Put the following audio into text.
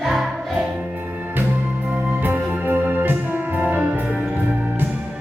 (no speech)